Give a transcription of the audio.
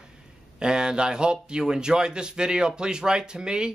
And I hope you enjoyed this video. Please write to me.